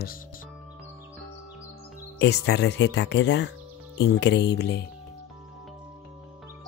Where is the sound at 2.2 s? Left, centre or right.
Left.